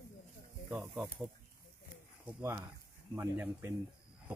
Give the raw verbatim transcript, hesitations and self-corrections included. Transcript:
ก็ก็พบ พบว่ามันยังเป็นป